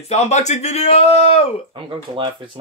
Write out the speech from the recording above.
It's the unboxing video! I'm going to laugh, it's